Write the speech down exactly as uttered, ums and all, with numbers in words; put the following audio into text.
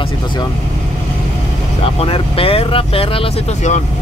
La situación. Se va a poner perra, perra la situación.